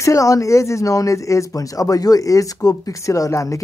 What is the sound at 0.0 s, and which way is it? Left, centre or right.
Speech, left.